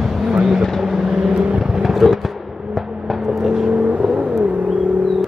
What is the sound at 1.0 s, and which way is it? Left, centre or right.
Vehicle, right.